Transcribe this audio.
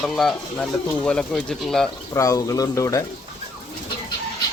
ഉള്ള നല്ല തൂവലൊക്കെ വെച്ചിട്ടുള്ള പ്രാവുകളുണ്ട് ഇവിടെ.